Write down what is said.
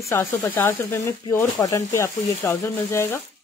750 रुपए में pure cotton पे आपको ये ट्राउजर मिल जाएगा।